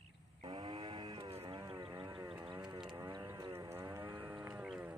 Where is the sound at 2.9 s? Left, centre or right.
Centre.